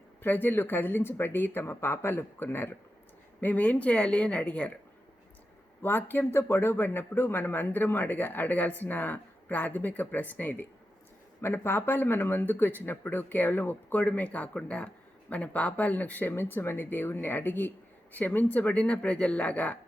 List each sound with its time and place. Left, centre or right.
0.2 s speech: left
5.8 s speech: left